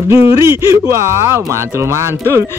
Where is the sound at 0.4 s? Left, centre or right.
Right.